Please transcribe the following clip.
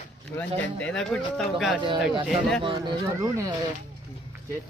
Kuv los ncaim ntev no kuj tsis tau nkag tsis tawm tsev thiab. Yog lub ne.